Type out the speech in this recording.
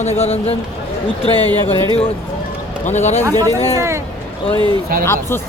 মনে করেন যে উতরাই ইয়া করে এটি মনে করেন যেটি ওই আফসোস।